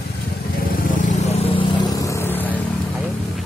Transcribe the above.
Browsing-browsing bersama teman-teman saya. Ayo.